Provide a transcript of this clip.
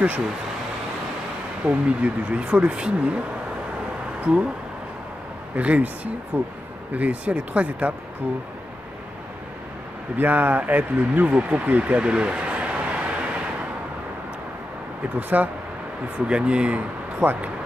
Chose au milieu du jeu. Il faut le finir pour réussir. Il faut réussir les trois étapes pour, eh bien, être le nouveau propriétaire de l'Oasis. Et pour ça, il faut gagner trois clés.